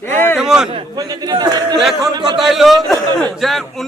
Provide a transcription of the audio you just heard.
কেমন? এখন কথা হইলো যে।